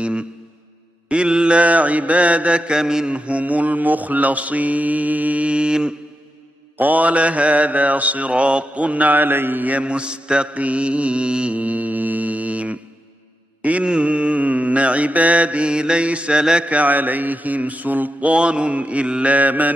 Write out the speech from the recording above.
إلا عبادك منهم المخلصين. قال هذا صراط علي مستقيم. إن عبادي ليس لك عليهم سلطان إلا من.